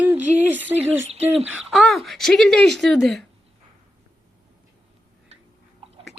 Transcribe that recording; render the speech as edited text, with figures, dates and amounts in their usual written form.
Size gösteririm. Aa, şekil değiştirdi.